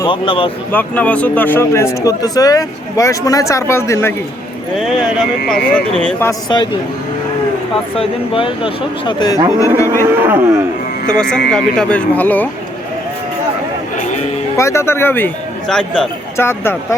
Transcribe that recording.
বকনা বাছুর। বকনা বাছুর দর্শক রেস্ট করতেছে। বয়স মনে হয় 4-5 দিন নাকি? এই আমি 5-6 দিন হয়েছে। 5-6 দিন, 5-6 দিন বয়স দর্শক, সাথে দুধের গাভী দেখতে পাচ্ছেন। গাভীটা বেশ ভালো। কয় দাঁতের গাভী? 4 দাঁত। 4 দাঁত।